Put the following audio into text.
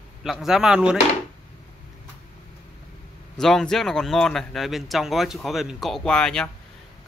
Lặng dã man luôn đấy. Giòn giếc là còn ngon này. Đấy, bên trong các bác chịu khó về mình cọ qua nhá.